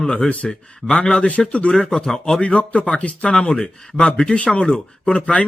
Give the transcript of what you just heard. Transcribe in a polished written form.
হয়েছে। বাংলাদেশের তো দূরের কথা, অবিভক্ত পাকিস্তান আমলে বা ব্রিটিশ আমলেও কোন প্রাইম।